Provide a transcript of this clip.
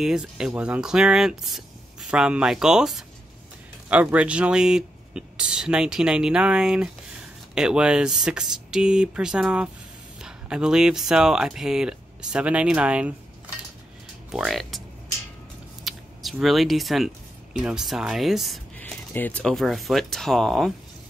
It was on clearance from Michael's. Originally $19.99. It was 60% off, I believe, so I paid $7.99 for it. It's really decent, you know, size. It's over a foot tall.